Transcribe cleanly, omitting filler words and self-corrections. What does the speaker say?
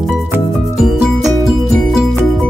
(no speech)